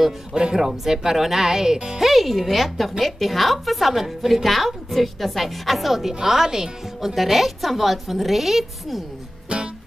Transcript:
Oder graben se jemand nei. Hey, ich werd doch net die Hauptversammlung von die Taubenzüchter sein. Also die Anne und der Rechtsanwalt von Rezen.